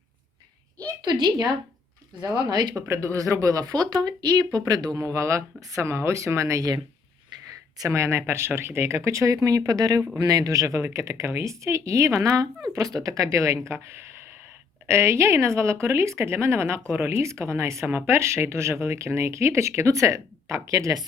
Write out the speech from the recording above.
І тоді я взяла, навіть зробила фото і попридумувала сама. Ось у мене є. Це моя найперша орхідейка, яку чоловік мені подарив. В неї дуже велике таке листя, і вона, ну, просто така біленька. Я її назвала королівська, для мене вона королівська, вона і сама перша, і дуже великі в неї квіточки. Ну, це так, я для